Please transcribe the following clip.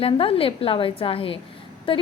पहिल्यांदा लेप लावायचा आहे. तरी.